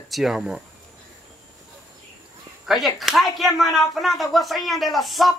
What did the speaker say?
छियै हम। कहै छै खाय के मन अपना तऽ गोसैया देला सब।